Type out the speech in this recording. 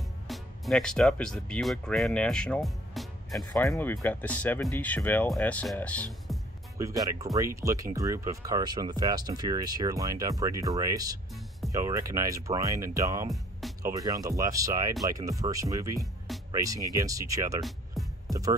Next up is the Buick Grand National. And finally, we've got the 70 Chevelle SS. We've got a great looking group of cars from the Fast and Furious here lined up, ready to race. You'll recognize Brian and Dom over here on the left side, like in the first movie, racing against each other. The first